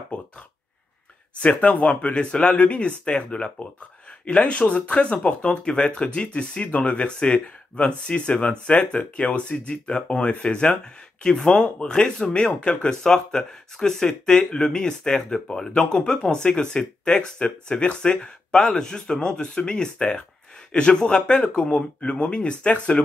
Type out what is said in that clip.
Apôtre. Certains vont appeler cela le ministère de l'apôtre. Il y a une chose très importante qui va être dite ici dans le verset 26 et 27, qui est aussi dite en Éphésiens, qui vont résumer en quelque sorte ce que c'était le ministère de Paul. Donc on peut penser que ces textes, ces versets parlent justement de ce ministère. Et je vous rappelle que le mot ministère, c'est le